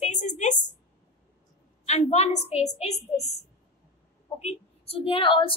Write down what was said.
Space is this and one space is this. Okay, so there are also